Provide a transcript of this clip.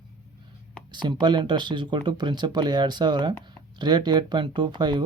Simple interest is equal to principal 2000, rate 8.25.